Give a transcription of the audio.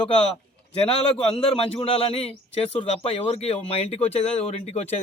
ఒక జనాలకు అందరు మంచిగా ఉండాలని చేస్తున్నారు తప్ప ఎవరికి మా ఇంటికి వచ్చేది కాదు, ఎవరి ఇంటికి వచ్చేది.